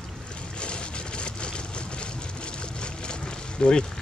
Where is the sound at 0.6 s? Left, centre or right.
Left.